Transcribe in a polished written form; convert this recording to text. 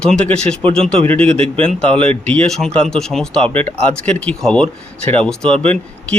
প্রথম থেকে শেষ পর্যন্ত ভিডিওটিকে দেখবেন, তাহলে ডিএ সংক্রান্ত সমস্ত আপডেট, আজকের কি খবর সেটা বুঝতে পারবেন। কি।